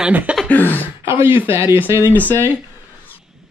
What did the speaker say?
How about you, Thaddeus? Anything to say?